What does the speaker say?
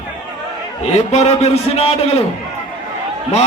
ಇಬ್ಬರು ಬಿರುಸಿನ ಆಟಗಳು.